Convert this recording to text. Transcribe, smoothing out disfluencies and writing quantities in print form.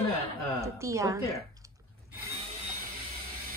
Tia. Put there.